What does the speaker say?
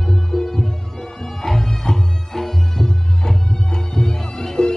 (no speech)